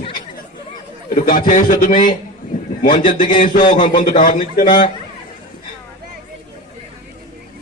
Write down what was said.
একটু কাছে এসো, তুমি মঞ্চের দিকে এসো, ওখান পর্যন্ত টাওয়ার নিচ্ছে না।